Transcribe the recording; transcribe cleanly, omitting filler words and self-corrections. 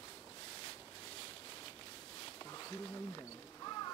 黄色がいいんだよ。